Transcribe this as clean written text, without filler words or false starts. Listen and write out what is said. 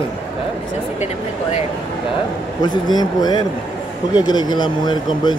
Eso sí tenemos el poder. Claro. Por eso tienen poder. ¿Por qué cree que la mujer convence?